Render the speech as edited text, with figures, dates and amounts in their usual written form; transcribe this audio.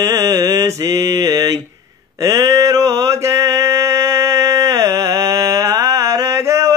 ብእሲ ዕሩቅ ዐረገ።